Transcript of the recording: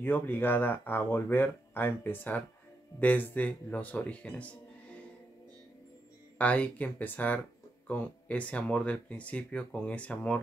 Y obligada a volver a empezar desde los orígenes. Hay que empezar con ese amor del principio, con ese amor.